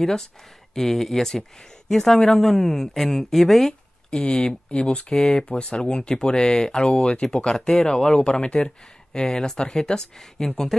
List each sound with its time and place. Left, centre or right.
0.0 s speech: centre
4.3 s speech: left
5.1 s speech: centre
5.5 s speech: left
5.9 s speech: centre
6.9 s speech: left
7.2 s speech: centre
8.2 s speech: left; by 10.9 s centre